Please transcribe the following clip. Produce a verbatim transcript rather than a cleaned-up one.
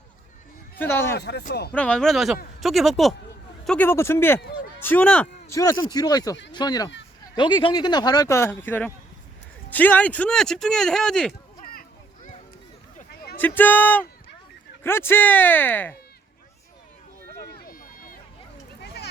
지훈 나와서. 잘했어. 물어 마셔, 물어 마셔. 조끼 벗고, 조끼 벗고 준비해. 지훈아, 지훈아 좀 뒤로 가 있어. 주환이랑. 여기 경기 끝나 바로 할 거야. 기다려. 지훈 아니 준호야 집중해 해야지. 집중. 그렇지.